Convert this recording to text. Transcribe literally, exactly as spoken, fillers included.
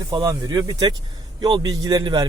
Falan veriyor. Bir tek yol bilgilerini vermiyor.